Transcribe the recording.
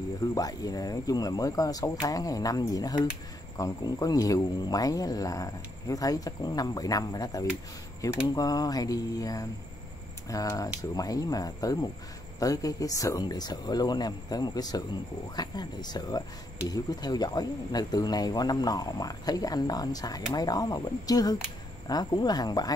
Hư bậy, nói chung là mới có 6 tháng hay năm gì nó hư. Còn cũng có nhiều máy là Hiếu thấy chắc cũng 5-7 năm rồi đó, tại vì Hiếu cũng có hay đi sửa máy mà tới cái xưởng để sửa luôn anh em, tới một cái xưởng của khách á, để sửa thì Hiếu cứ theo dõi từ này qua năm nọ mà thấy cái anh đó anh xài cái máy đó mà vẫn chưa hư đó, cũng là hàng bãi.